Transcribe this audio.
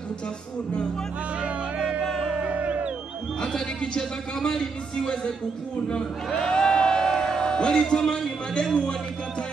Kutafuna hata nikicheza kamari nisiweze kupuna. Walitamani mademu wanikatae.